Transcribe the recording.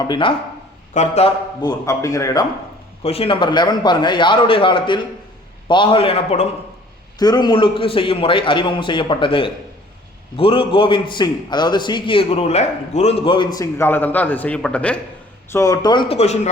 அப்படின்னா கர்தார்பூர் அப்படிங்கிற இடம். கொஷின் நம்பர் 11 பாருங்கள். யாருடைய காலத்தில் பாகல் எனப்படும் திருமுழுக்கு செய்யும் முறை அறிமுகம் செய்யப்பட்டது? குரு கோவிந்த் சிங். அதாவது சீக்கிய குருவில் குரு கோவிந்த் சிங் காலத்தில் தான் அது செய்யப்பட்டது. So 12th question.